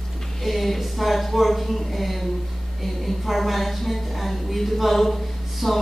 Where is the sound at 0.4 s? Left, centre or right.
Centre.